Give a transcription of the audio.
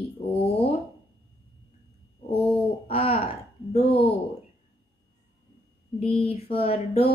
O O R, door. D for door.